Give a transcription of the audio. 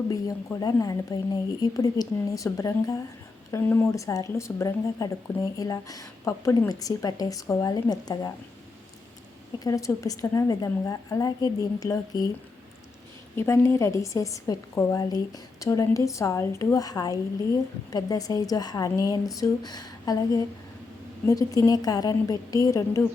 బియ్యం కూడా నానిపోయినాయి. ఇప్పుడు వీటిని శుభ్రంగా 2-3 సార్లు శుభ్రంగా కడుక్కుని ఇలా పప్పుని మిక్సీ పట్టేసుకోవాలి మెత్తగా, ఇక్కడ చూపిస్తున్న విధంగా. అలాగే దీంట్లోకి ఇవన్నీ రెడీ చేసి పెట్టుకోవాలి. చూడండి, సాల్ట్, ఆయిల్, పెద్ద సైజు ఆనియన్స్, అలాగే మీరు తినే కారాన్ని బట్టి 2.